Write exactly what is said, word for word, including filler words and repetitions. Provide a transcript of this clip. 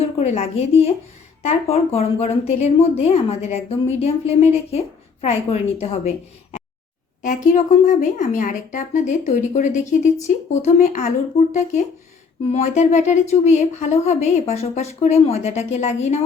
করে লাগিয়ে দিয়ে তারপর গরম গরম তেলের মধ্যে আমাদের একদম মিডিয়াম ফ্লেমে রেখে ফ্রাই করে নিতে হবে। একই রকমভাবে আমি আরেকটা আপনাদের তৈরি করে দেখিয়ে দিচ্ছি। প্রথমে আলুর পুরটাকে ময়দার ব্যাটারে চুবিয়ে ভালোভাবে এপাশ ওপাশ করে ময়দাটাকে লাগিয়ে নেওয়া।